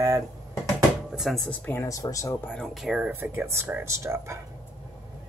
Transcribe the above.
But since this pan is for soap, I don't care if it gets scratched up.